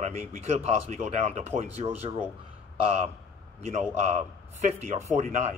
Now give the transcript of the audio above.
I mean? We could possibly go down to 0.00, 50 or 49.